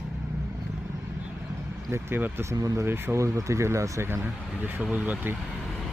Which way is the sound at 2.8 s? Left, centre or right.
Right.